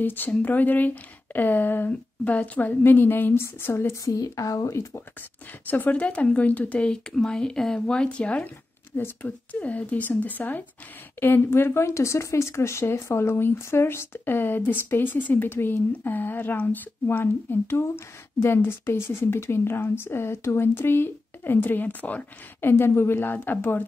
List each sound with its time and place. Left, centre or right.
0.0 s speech: left
5.7 s speech: left